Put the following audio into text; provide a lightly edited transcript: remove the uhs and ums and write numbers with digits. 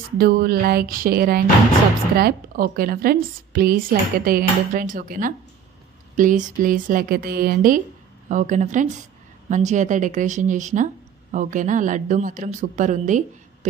Do like, share and subscribe. ఓకేనా friends? Please like అయితే వేయండి ఫ్రెండ్స్. ఓకేనా? Please please like అయితే వేయండి. ఓకేనా ఫ్రెండ్స్? మంచిగా అయితే డెకరేషన్ చేసిన. ఓకేనా? లడ్డు మాత్రం సూపర్ ఉంది.